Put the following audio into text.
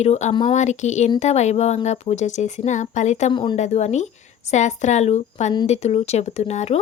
మీరు అమ్మవారికి ఎంత వైభవంగా పూజ చేసినా ఫలితం ఉండదు అని శాస్త్రాలు, పండితులు చెబుతున్నారు.